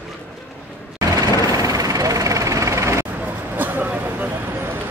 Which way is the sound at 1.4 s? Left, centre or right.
Right.